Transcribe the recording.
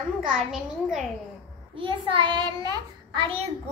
हम गार्डनिंग कर रहे हैं। ये सॉइल है और ये।